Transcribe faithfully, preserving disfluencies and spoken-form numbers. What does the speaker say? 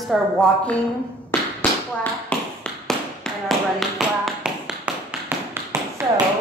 Our walking flats and our running flats. So.